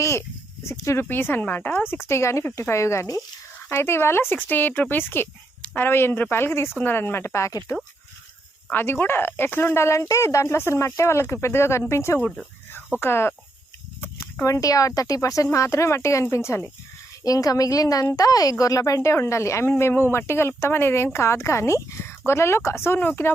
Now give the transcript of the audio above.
60 rupees అనమాట. 60 కానీ 55 కానీ. అయితే ఇవాళ 68 రూపీస్కి, 68 రూపాయలకి తీసుకున్నారనమాట ప్యాకెట్. అది కూడా ఎట్లుండాలంటే దాంట్లో అసలు మట్టే వాళ్ళకి పెద్దగా కనిపించకూడదు. ఒక 20 are 30% మాత్రమే మట్టి కనిపించాలి. ఇంకా మిగిలిందంతా ఈ గొర్రెల పెంటే ఉండాలి. I mean మేము మట్టి కలుపుతాం అనేది ఏం కాదు, కానీ గొర్రెల్లో కసువు నూకిన.